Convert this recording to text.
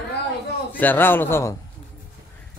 Cerrados los ojos.